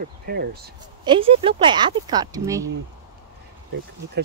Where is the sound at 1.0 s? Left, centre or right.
Centre.